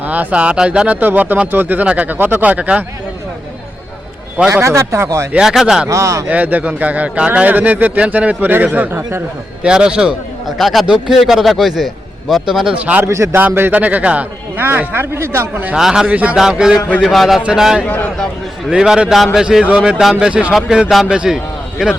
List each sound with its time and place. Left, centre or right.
0.0 s a man's voice: right
4.4 s a man's voice: right
5.4 s speech: centre
5.9 s a man's voice: right
6.2 s a man's voice: centre
9.6 s speech: centre
12.8 s speech: centre
13.1 s a man's voice: right
13.3 s a man's voice: right
15.7 s speech: centre